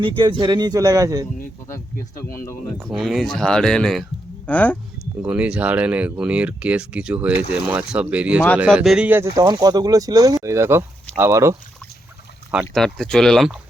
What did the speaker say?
কেউ ঝেড়ে নিয়ে চলে গেছে। ঘুনি ঝাড় এনে। হ্যাঁ, ঘুনি ঝাড় এনে, ঘুনির কেস কিছু হয়েছে, মাছ সব বেরিয়ে চলে গেছে। মাছ সব বেরিয়ে গেছে। তখন কতগুলো ছিল দেখি। এই দেখো, আবারও হাঁটতে হাঁটতে চলে এলাম।